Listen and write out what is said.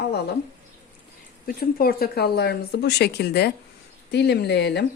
Alalım. Bütün portakallarımızı bu şekilde dilimleyelim.